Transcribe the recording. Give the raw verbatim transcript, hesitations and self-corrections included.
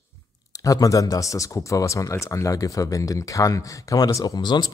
hat man dann das, das Kupfer, was man als Anlage verwenden kann. Kann man das auch umsonst